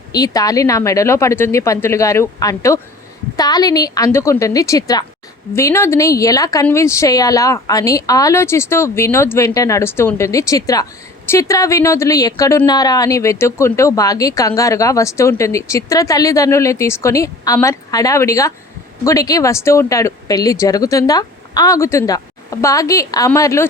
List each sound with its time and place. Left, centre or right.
0.1 s speech: centre